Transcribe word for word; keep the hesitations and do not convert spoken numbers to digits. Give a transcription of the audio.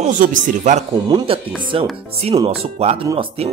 Vamos observar com muita atenção se no nosso quadro nós temos